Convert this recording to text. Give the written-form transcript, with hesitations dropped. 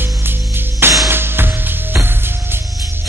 (no speech)